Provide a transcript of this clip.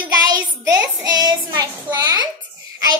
You guys, this is my plant. I